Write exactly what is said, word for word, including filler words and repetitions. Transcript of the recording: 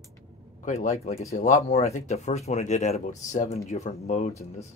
Quite like, like I say, a lot more. I think the first one I did had about seven different modes, and this